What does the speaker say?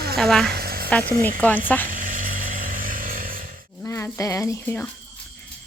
แต่ว่าตัดซุมนี้ก่อนซะ มาแต่อันนี้พี่น้อง.